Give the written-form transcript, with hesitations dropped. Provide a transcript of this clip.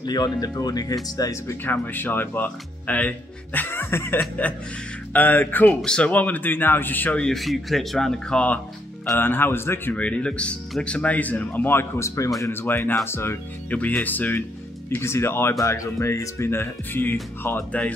Leon in the building here today. He's a bit camera shy, but hey. Cool. So what I'm going to do now is just show you a few clips around the car and how it's looking really. It looks amazing. And Michael's pretty much on his way now, so he'll be here soon. You can see the eye bags on me. It's been a few hard days.